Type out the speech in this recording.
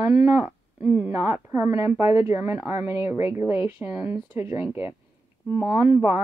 Not permanent by the German Army regulations to drink it. Monvarn